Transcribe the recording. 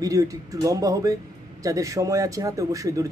ভিডিওটি একটু লম্বা হবে, যাদের সময় আছে হাতে অবশ্যই ধৈর্য।